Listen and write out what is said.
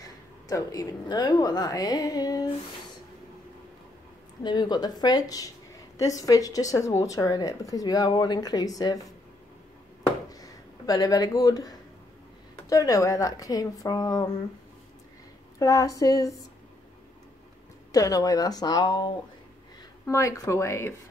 Don't even know what that is. And then we've got the fridge. This fridge just has water in it because we are all inclusive. Very, very good. Don't know where that came from. Glasses. Don't know why that's out. Microwave.